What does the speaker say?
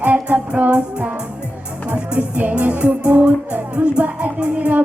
Это просто воскресенье, суббота, дружба — это не.